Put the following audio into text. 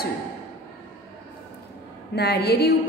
નારિયેળી.